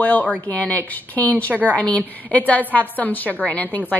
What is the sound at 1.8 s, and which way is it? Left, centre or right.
A woman's voice, left.